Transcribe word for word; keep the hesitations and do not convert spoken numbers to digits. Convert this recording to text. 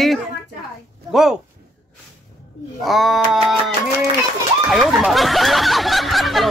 Go.